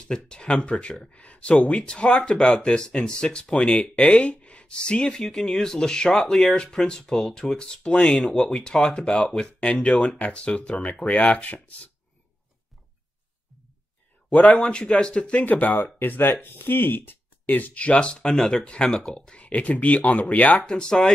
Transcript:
The temperature. So we talked about this in 6.8a. See if you can use Le Chatelier's principle to explain what we talked about with endo and exothermic reactions. What I want you guys to think about is that heat is just another chemical. It can be on the reactant side.